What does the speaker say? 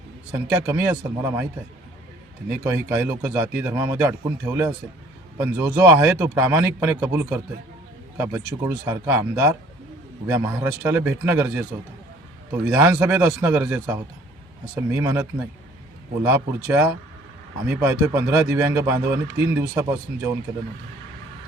संख्या कमी असेल, मला माहीत आहे. त्यांनी काही काही लोक जाती धर्मामध्ये अडकून ठेवले असेल, पण जो जो आहे तो प्रामाणिकपणे कबूल करतोय का बच्चू कडूसारखा आमदार उभ्या महाराष्ट्राला भेटणं गरजेचं होतं, तो विधानसभेत असणं गरजेचा होता. असं मी म्हणत नाही. कोल्हापूरच्या आम्ही पाहतोय 15 दिव्यांग बांधवांनी 3 दिवसापासून जेवण केलं नव्हतं.